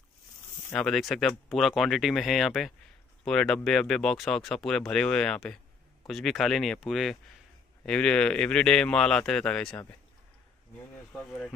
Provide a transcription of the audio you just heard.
यहाँ पे देख सकते हैं आप पूरा क्वांटिटी में है। यहाँ पे पूरे डब्बे अब्बे बॉक्स वॉक्स पूरे भरे हुए हैं। यहाँ पे कुछ भी खाली नहीं है, पूरे एवरी डे माल आते रहता है गाइस यहाँ पे।